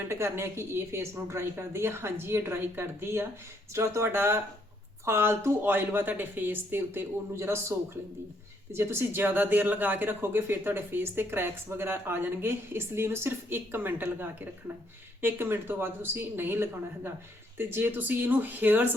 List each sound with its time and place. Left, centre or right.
0.1 s speech: right
8.7 s speech: right